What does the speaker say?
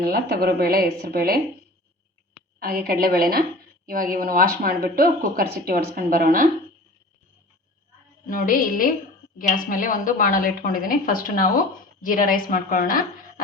ತೊಗರಿಬೇಳೆ, ಹೆಸರುಬೇಳೆ, ಹಾಗೆ ಕಡಲೆಬೇಳೆನ ಇವಾಗ ಇವನು ವಾಶ್ ಮಾಡಿಬಿಟ್ಟು ಕುಕ್ಕರ್ ಸಿಟ್ಟಿ ಹೊಡ್ಸ್ಕೊಂಡು ಬರೋಣ. ನೋಡಿ, ಇಲ್ಲಿ ಗ್ಯಾಸ್ ಮೇಲೆ ಒಂದು ಬಾಣಲೆ ಇಟ್ಕೊಂಡಿದ್ದೀನಿ. ಫಸ್ಟು ನಾವು ಜೀರಾ ರೈಸ್ ಮಾಡ್ಕೊಳ್ಳೋಣ.